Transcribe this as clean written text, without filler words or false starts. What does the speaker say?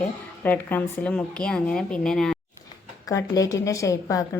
Bread ക്രംസിൽ മുക്കി അങ്ങനെ പിന്നെ ഞാൻ കട്ട്ലേറ്റിന്റെ ഷേപ്പാക്കണം.